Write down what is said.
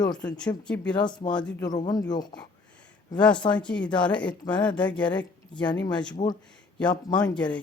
Çünkü biraz maddi durumun yok. Ve sanki idare etmene de gerek, yani mecbur yapman gerek.